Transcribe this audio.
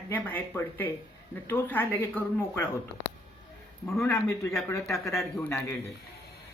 बाहेर पडते न तोच हा लगे करून मोकळा होतो. म्हणून आम्ही तुझ्याकडे तक्रार घेऊन आलेलो आहे.